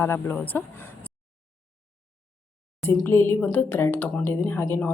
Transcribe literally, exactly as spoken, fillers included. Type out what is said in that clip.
ಸಾದಾ blouse. Simply ಇಲ್ಲಿ ಒಂದು ಥ್ರೆಡ್ ತೊಗೊಂಡಿದ್ದೀನಿ. ಹಾಗೆ.